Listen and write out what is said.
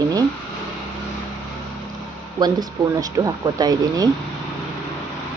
1 ಸ್ಪೂನಷ್ಟು ಹಾಕ್ಕೋತಾ ಇದ್ದೀನಿ.